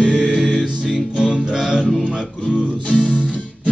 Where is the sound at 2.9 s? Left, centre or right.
Left.